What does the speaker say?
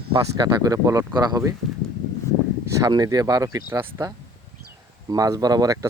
5 কাঠা করে প্লট করা হবে। সামনে দিয়ে 12 ফিট রাস্তা, মাঝ বরাবর একটা।